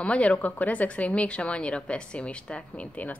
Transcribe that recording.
A magyarok akkor ezek szerint mégsem annyira pesszimisták, mint én azt.